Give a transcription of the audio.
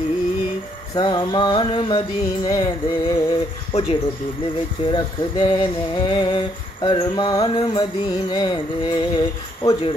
सामान मदीने दे, ओ जेह्ड़े दिल विच रखदे ने अरमान मदीने दे, ओ जेह्ड़े।